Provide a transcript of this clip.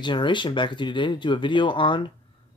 Generation back with you today to do a video on